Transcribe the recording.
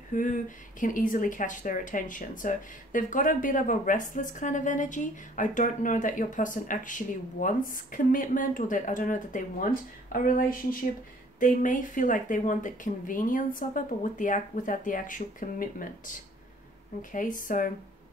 Who can easily catch their attention. So they've got a bit of a restless kind of energy. I don't know that your person actually wants commitment, or that I don't know that they want a relationship. They may feel like they want the convenience of it, but without the actual commitment. Okay, so